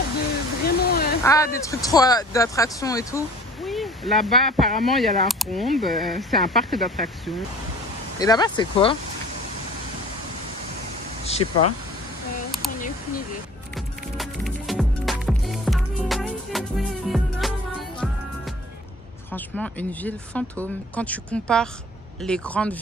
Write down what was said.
De vraiment. Ah, des trucs trop d'attractions et tout. Oui. Là-bas, apparemment, il y a la ronde. C'est un parc d'attractions. Et là-bas, c'est quoi? Je sais pas. J'en ai aucune idée. Franchement, une ville fantôme. Quand tu compares les grandes